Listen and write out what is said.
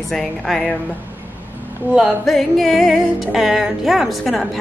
I am loving it. And yeah, I'm just gonna unpack.